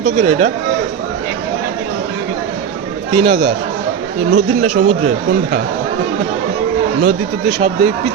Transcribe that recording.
কত করে এটা? 3000। তো নদীর না সমুদ্রের কোনটা? নদীতে তো সব দিয়ে।